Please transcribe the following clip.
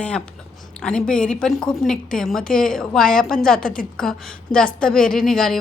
नाही आपलं. आणि बेरी पण खूप निघते, मग ते वाया पण जातं तितकं जास्त बेरी निघाली.